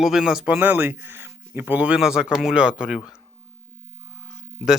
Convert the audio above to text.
Половина з панелей і половина з акумуляторів. Де